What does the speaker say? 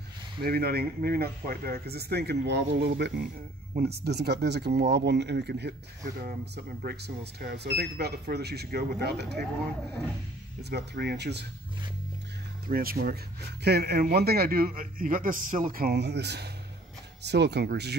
Maybe not quite that, because this thing can wobble a little bit, and when it doesn't got this, it can wobble and it can hit something and break some of those tabs. So I think about the furthest you should go without that table on is about 3 inches, 3-inch mark. Okay, and one thing I do, you got this silicone grease. It's